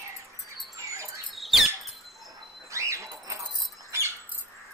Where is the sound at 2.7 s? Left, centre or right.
Right.